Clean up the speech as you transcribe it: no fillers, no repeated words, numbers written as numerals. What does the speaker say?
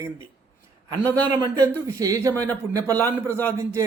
అన్నదానం అంటే ఎంతో విశేషమైన పుణ్యఫలాన్ని ప్రసాదించే.